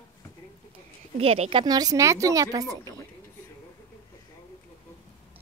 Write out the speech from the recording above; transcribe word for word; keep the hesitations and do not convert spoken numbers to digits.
Gerai, kad nors metų nepasakai.